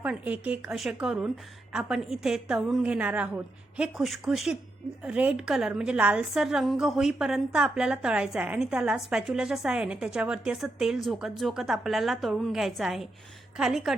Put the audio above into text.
आपण एक एक असे करून आपण इथे तळून घेणार आहोत. हे खुशखुशीत रेड कलर म्हणजे लालसर रंग होईपर्यंत आपल्याला तळायचं आहे आणि त्याला स्पॅच्युलाच्या सहाय्याने त्याच्यावरती असं तेल झोकत झोकत आपल्याला तळून घ्यायचं आहे. खाली.